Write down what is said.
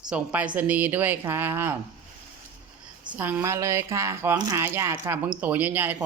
ส่งไปรษณีย์ด้วยค่ะ สั่งมาเลยค่ะ ของหายากค่ะ เบิ่งโตใหญ่ๆ